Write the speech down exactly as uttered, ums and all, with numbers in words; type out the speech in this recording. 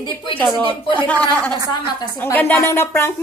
Hindi pwede si Dimple i-prank kasama kasi Ang ganda ng na-prank.